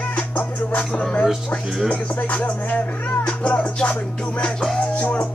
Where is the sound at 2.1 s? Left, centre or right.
Left.